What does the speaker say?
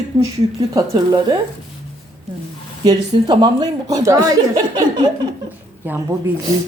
Gütmüş yüklü katırları. Gerisini tamamlayın, bu kadar. Hayır. Yani bu bilgiyi.